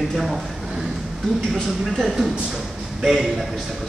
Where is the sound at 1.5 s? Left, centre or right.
Centre.